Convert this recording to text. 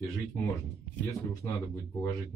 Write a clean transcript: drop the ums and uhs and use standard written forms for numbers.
Жить можно. Если уж надо будет положить.